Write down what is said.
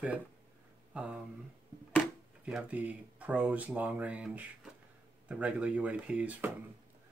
If you have the Pros long range, the regular UAPs from